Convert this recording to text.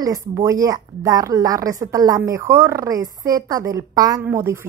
Les voy a dar la receta, la mejor receta del pan modificado.